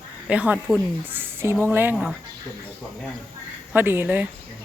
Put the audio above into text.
ไปฮอดพุ่น4 โมงแลงเนาะ ขึ้นกับช่วงแรง พอดีเลย